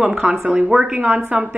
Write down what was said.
I'm constantly working on something.